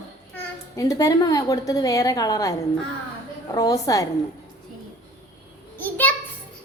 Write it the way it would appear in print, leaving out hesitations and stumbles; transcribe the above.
എന്ത് പെരമ കൊടുത്തത് വേറെ കളറായിരുന്നു, റോസായിരുന്നു. ഇത്.